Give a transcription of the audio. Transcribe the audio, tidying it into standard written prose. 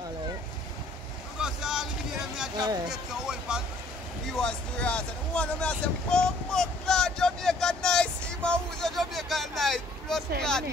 Alright. Because all the video me I just get some whole part viewers to us and one of me I say, Bumbo clad Jamaica nice, him a who's a Jamaica nice, blood clot.